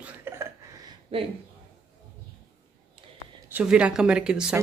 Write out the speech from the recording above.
Vem. Deixa eu virar a câmera aqui do céu.